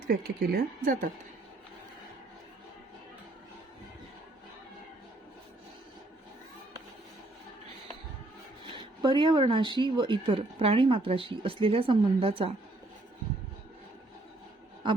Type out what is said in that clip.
व्याख्या केल्या जातात. पर्यावरणाशी व इतर प्राणीमात्राशी असलेल्या संबंधाचा.